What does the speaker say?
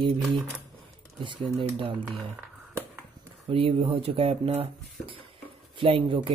ये भी इसके अंदर डाल दिया है और ये भी हो चुका है अपना फ्लाइंग रॉकेट।